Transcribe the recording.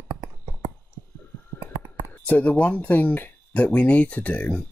So the one thing that we need to do